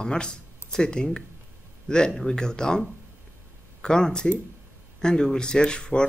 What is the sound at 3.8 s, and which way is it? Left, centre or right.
Speech, centre.